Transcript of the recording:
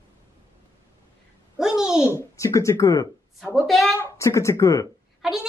ウニ、チクチク、サボテン、チクチク、ハリ。